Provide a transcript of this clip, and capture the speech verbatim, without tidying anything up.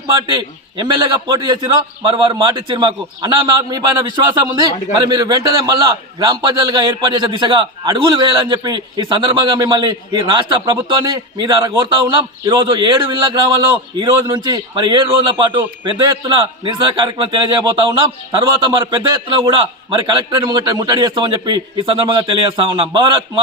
Party ఎమ్మెల్యేగా పోటీ చేసిరో మరి వారు మాట ఇచ్చారు మాకు, అన్నా మాకు మీ పైన విశ్వాసం ఉంది, మరి మీరు వెంటనే మళ్ళా గ్రామ పంచాయతీలుగా ఏర్పాటు చేసే దిశగా అడుగులు వేయాలని చెప్పి ఈ సందర్భంగా మిమ్మల్ని ఈ రాష్ట్ర ప్రభుత్వాన్ని మీ ద్వారా కోరుతా ఉన్నాం. ఈ రోజు ఏడు విల్ల గ్రామాల్లో ఈ రోజు నుంచి మరి ఏడు రోజుల పాటు పెద్ద ఎత్తున నిరసన కార్యక్రమం తెలియజేయబోతా ఉన్నాం. తర్వాత మరి పెద్ద ఎత్తున కూడా మరి కలెక్టరేట్ ముట్టడి ముట్టడి చేస్తామని చెప్పి ఈ సందర్భంగా తెలియజేస్తా ఉన్నాం. భారత్.